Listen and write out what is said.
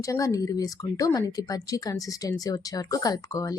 కొంచెంగా నీరు వేసుకుంటూ మనకి బజ్జీ కన్సిస్టెన్సీ వచ్చే వరకు కలుపుకోవాలి.